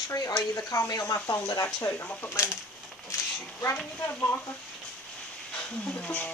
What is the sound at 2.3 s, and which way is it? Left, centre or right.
Speech, left.